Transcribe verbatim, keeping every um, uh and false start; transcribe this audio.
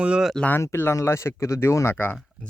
लहान पिल्लांना शक्यतो देऊ नका.